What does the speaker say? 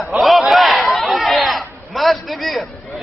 ОП! Наш девіз.